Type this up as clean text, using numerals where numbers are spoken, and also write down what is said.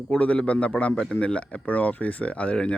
കൂടുതൽ ബന്ധപ്പെടാൻ പറ്റുന്നില്ല. എപ്പോഴും ഓഫീസ്, അത് കഴിഞ്ഞ്.